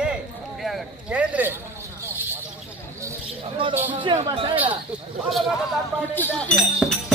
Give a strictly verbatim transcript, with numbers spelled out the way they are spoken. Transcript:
எழுந்துரு.